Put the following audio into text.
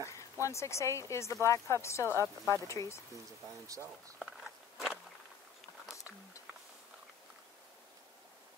168, is the black pup still up by the trees? Things by themselves.